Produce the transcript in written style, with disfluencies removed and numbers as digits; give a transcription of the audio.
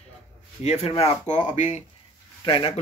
ये फिर मैं आपको अभी ट्राइना।